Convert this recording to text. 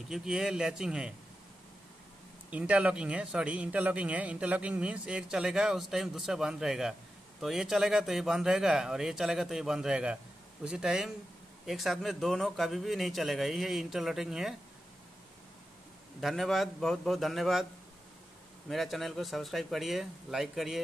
क्योंकि ये लैचिंग है, इंटरलॉकिंग है, सॉरी इंटरलॉकिंग है। इंटरलॉकिंग मीन्स एक चलेगा उस टाइम दूसरा बंद रहेगा, तो ये चलेगा तो ये बंद रहेगा और ये चलेगा तो ये बंद रहेगा। उसी टाइम एक साथ में दोनों कभी भी नहीं चलेगा। ये इंटरलॉकिंग है। धन्यवाद, बहुत बहुत धन्यवाद। मेरा चैनल को सब्सक्राइब करिए, लाइक करिए।